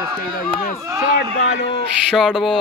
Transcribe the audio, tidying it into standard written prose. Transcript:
Short ball. Short ball.